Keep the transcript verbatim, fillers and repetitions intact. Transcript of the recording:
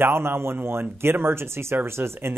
Dial nine one one, get emergency services, and